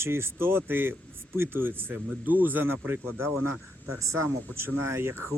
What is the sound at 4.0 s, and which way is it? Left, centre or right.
Speech, right.